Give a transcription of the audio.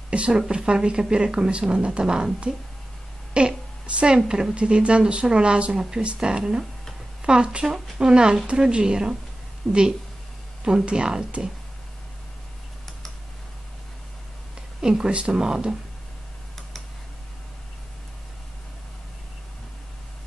È solo per farvi capire come sono andata avanti, e sempre utilizzando solo l'asola più esterna faccio un altro giro di punti alti in questo modo.